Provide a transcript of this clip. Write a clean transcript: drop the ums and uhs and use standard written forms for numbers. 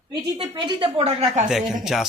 পেটিতে পেটিতে product রাখা আছে। দেখেন। জাস্ট।